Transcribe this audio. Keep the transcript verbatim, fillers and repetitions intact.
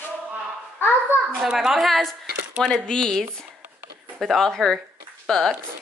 So my mom has one of these with all her books.